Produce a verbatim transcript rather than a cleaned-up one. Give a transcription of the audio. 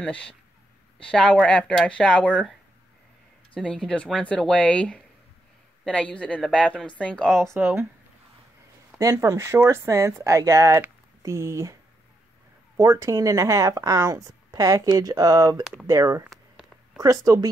In the sh- shower after I shower. So then you can just rinse it away. Then I use it in the bathroom sink also. Then from SureScents, I got the fourteen and a half ounce package of their Crystal Beach.